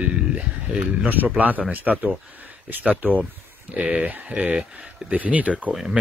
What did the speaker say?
Il nostro platano è stato definito, ecco,